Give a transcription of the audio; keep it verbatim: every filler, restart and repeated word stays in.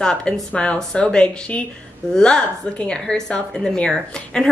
Up and smile so big. She loves looking at herself in the mirror. And her